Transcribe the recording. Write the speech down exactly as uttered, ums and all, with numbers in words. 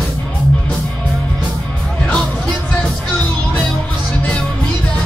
And all the kids at school, they were wishing they were me that.